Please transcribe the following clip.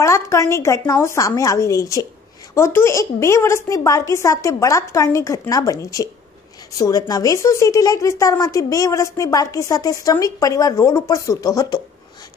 બળાત્કારની ઘટનાઓ સામે આવી રહી છે. વધુ એક 2 વર્ષની બાળકી સાથે બળાત્કારની ઘટના બની છે. સુરતના વેસુ સિટી લાઇટ વિસ્તારમાંથી 2 વર્ષની બાળકી સાથે શ્રમિક પરિવાર રોડ ઉપર સૂતો હતો.